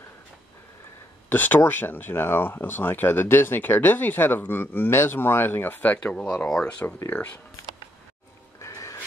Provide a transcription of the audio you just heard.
Distortions, you know. It's like the Disney character. Disney's had a mesmerizing effect over a lot of artists over the years.